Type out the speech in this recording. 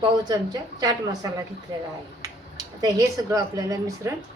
पाव चमचा चाट मसाला घेतलेला आहे. आता हे सगळं आपल्याला मिश्रण.